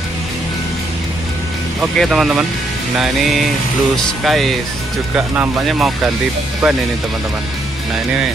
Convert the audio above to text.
Oke teman-teman, nah ini Blue Sky juga nampaknya mau ganti ban ini teman-teman. Nah ini.